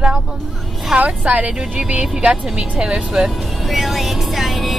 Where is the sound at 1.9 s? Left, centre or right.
Right.